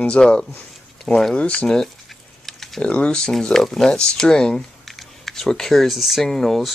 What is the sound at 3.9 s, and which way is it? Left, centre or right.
Speech, centre.